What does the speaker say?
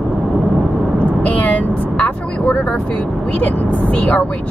And after we ordered our food, we didn't see our waitress.